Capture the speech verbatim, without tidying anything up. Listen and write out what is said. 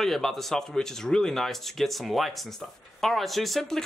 You about the software, which is really nice to get some likes and stuff. Alright, so you simply